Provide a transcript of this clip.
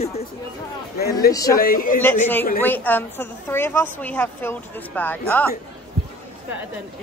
Yeah, literally, we for the three of us, we have filled this bag up. It's better than.